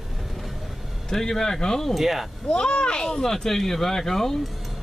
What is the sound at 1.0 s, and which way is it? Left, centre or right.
Speech, centre.